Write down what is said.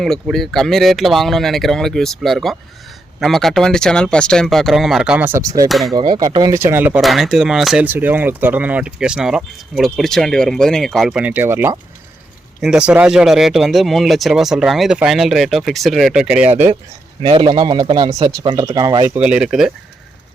உங்களுக்கு கம்மி ரேட்டில் வாங்கணும்னு நினைக்கிறவங்களுக்கு யூஸ்ஃபுல்லாக இருக்கும். நம்ம கட்டவண்டி channel first time பார்க்குறவங்க மறக்காமல் சப்ஸ்கிரைப் பண்ணிக்கோங்க. கட்டவண்டி சேனலில் போகிற அனைத்து விதமான சேல்ஸ் வீடியோ உங்களுக்கு தொடர்ந்து நோட்டிஃபிகேஷன் வரும். உங்களுக்கு பிடிச்ச வண்டி வரும்போது நீங்கள் கால் பண்ணிகிட்டே வரலாம். இந்த சுராஜோட ரேட்டு வந்து 3 லட்ச ரூபா சொல்கிறாங்க. இது ஃபைனல் ரேட்டோ ஃபிக்ஸ்டு ரேட்டோ கிடையாது. நேரில் தான் முன்ன பின்ன அனுசரித்து பண்ணுறதுக்கான வாய்ப்புகள் இருக்குது.